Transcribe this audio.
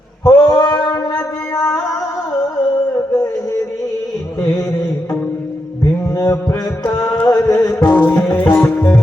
हो नदिया गहरी तेरे भिन्न प्रकार तू एक.